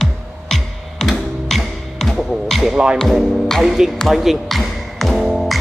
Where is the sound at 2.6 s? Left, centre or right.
Centre.